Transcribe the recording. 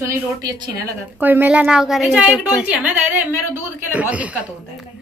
रोटी अच्छी ना लगा। कोई मेला ना करे। एक डोलची हमें दे दे, मेरे दूध के लिए बहुत दिक्कत होता है।